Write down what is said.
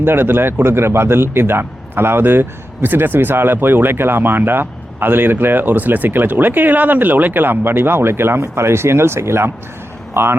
இந்த இடத்துல கொடுக்குற பதில் இதுதான். அதாவது விசிட்டர்ஸ் விசாவில் போய் உழைக்கலாமாண்டா அதில் இருக்கிற ஒரு சில சிக்கலை உழைக்க இயலாதான் இல்லை, உழைக்கலாம், வடிவாக உழைக்கலாம், பல விஷயங்கள் செய்யலாம். ஆனால்